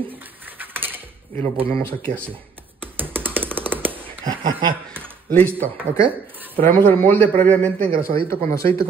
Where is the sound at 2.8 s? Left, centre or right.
Centre.